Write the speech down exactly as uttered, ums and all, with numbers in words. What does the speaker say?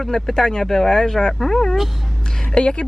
Trudne pytania były, że mm, jakie.